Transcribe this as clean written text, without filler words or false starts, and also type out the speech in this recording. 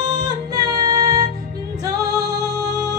and on.